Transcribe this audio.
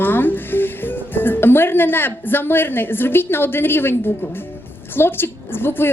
Вам. Мирне небо, за мирне. Зробіть на один рівень букву. Хлопчик з буквою.